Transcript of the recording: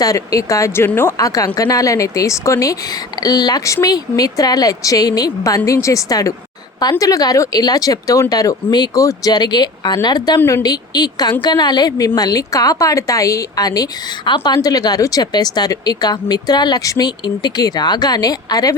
ఇక జున్ను ఆ కంకణాలని తీసుకొని లక్ష్మి మిత్రాల చేయిని బంధించేస్తాడు. పంతులు గారు ఇలా చెప్తూ ఉంటారు, మీకు జరిగే అనర్థం నుండి ఈ కంకణాలే మిమ్మల్ని కాపాడుతాయి అని ఆ పంతులు గారు చెప్పేస్తారు. ఇక మిత్రాలక్ష్మి ఇంటికి రాగానే.